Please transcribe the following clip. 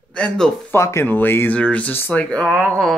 And the fucking lasers, just like, oh.